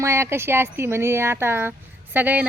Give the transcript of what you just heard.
माया कशी असती म्हणे आता सगळे.